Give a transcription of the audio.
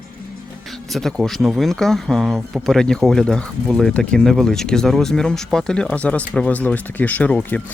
Це також новинка. В попередніх оглядах були такі невеличкі за розміром шпателі, а зараз привезли ось такі широкі.